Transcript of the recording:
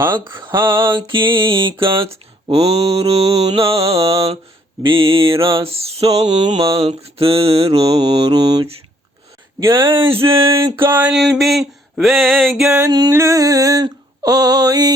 Hak hakikat uğruna biraz solmaktır oruç. Gözü kalbi ve gönlü o.